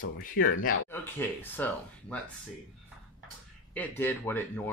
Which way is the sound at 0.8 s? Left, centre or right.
Centre.